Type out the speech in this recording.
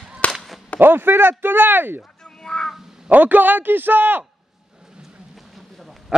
On fait la tenaille. Encore un qui sort.